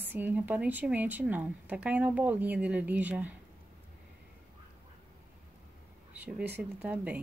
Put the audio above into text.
Assim, aparentemente não. Tá caindo a bolinha dele ali já. Deixa eu ver se ele tá bem.